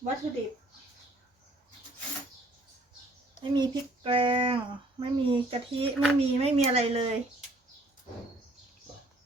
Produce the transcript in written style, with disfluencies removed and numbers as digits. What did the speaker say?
วัตถุดิบ ไม่มีพริกแกง ไม่มีกะทิ ไม่มีอะไรเลย